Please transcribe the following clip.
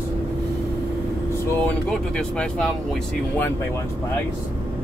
So when we go to the spice farm, we see one by one spice.